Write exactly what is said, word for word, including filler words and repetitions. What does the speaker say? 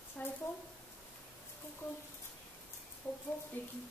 Sifo, kom, kom. Hop, hop, Dikkie.